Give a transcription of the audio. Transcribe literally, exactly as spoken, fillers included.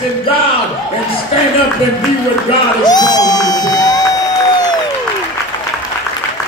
In God and stand up and be what God has called you to be.